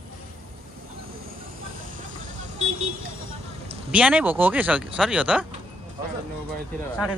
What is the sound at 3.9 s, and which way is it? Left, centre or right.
Speech, centre.